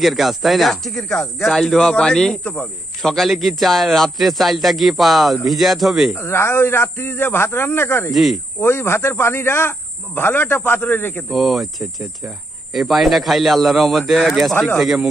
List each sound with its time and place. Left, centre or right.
0.0 s speech: centre
3.0 s speech: centre
6.1 s speech: left
8.1 s speech: centre
8.5 s speech: left
11.3 s speech: centre